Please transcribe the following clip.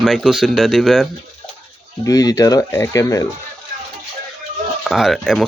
মাইকোসিনটা দিবেন 2 লিটারও 1 ml। আর।